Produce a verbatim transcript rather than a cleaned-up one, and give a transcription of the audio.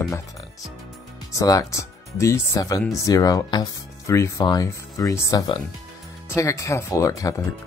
Method. Select D seven zero F three five three seven. Take a careful look at the